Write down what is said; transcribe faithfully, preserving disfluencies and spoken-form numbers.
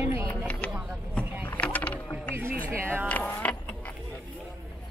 Izmišljeno.